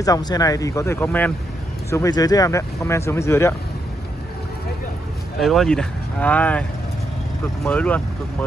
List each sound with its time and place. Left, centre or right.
0.0 s speech: centre
5.4 s speech: centre
7.6 s speech: centre